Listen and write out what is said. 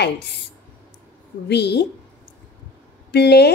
We play.